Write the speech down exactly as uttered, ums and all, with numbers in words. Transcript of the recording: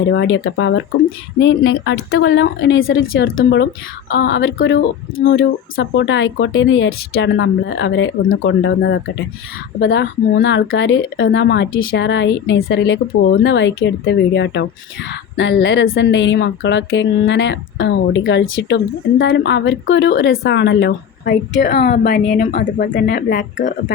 പരിപാടിയൊക്കെ. അപ്പോൾ അവർക്കും ഇനി അടുത്ത കൊല്ലം നഴ്സറിയിൽ ചേർത്തുമ്പോഴും അവർക്കൊരു ഒരു സപ്പോർട്ട് ആയിക്കോട്ടെ എന്ന് വിചാരിച്ചിട്ടാണ് നമ്മൾ അവരെ ഒന്ന് കൊണ്ടുപോകുന്നതൊക്കെ. അപ്പോൾ അതാ മൂന്നാൾക്കാർ എന്നാൽ മാറ്റി ഉഷാറായി നഴ്സറിയിലേക്ക് പോകുന്ന വഴിക്ക് എടുത്ത വീഡിയോ കേട്ടോ. നല്ല രസമുണ്ട് ഇനി മക്കളൊക്കെ ഇങ്ങനെ ഓടി കളിച്ചിട്ടും എന്തായാലും അവർക്കൊരു രസമാണല്ലോ. വൈറ്റ് ബനിയനും അതുപോലെ തന്നെ ബ്ലാക്ക്.